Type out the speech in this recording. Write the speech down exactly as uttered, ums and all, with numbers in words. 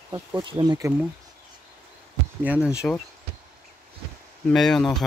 El coche ya me quemó. Me anda en short. Medio enojado.